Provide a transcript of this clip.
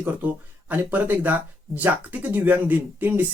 करतो आणि परत एकदा जागतिक दिव्यांग दिन 3 डिसेंबर.